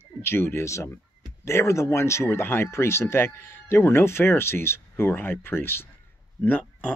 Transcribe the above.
Judaism. They were the ones who were the high priests. In fact, there were no Pharisees who were high priests. No.